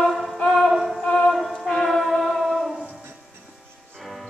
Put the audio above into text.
Oh, oh, oh.